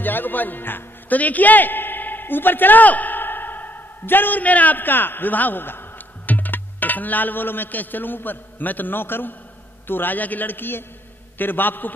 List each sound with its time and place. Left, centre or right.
0.0 s a man's voice: left